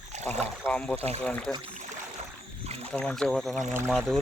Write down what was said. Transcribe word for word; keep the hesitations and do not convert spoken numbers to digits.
ఆహా, పాము పోతాను చూడండి ఫ్రెండ్స్, ఎంత మంచిగా పోతుంది. మా దూరం.